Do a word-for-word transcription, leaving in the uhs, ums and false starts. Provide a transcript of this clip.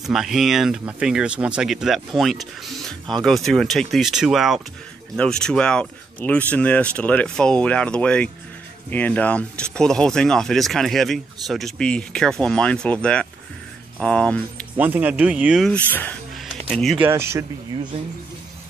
My hand, my fingers. Once I get to that point, I'll go through and take these two out and those two out, loosen this to let it fold out of the way, and um, just pull the whole thing off. It is kind of heavy, so just be careful and mindful of that. Um, one thing I do use, and you guys should be using,